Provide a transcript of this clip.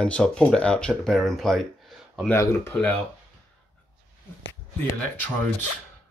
And so I pulled it out, checked the bearing plate. I'm now going to pull out the electrodes.